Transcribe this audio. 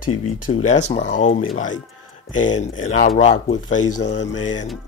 TV2. That's my homie, like, and I rock with Faizon, man.